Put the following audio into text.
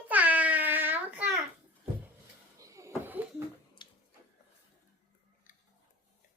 สามค่ะ